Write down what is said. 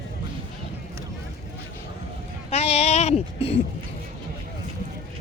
ป้าแอน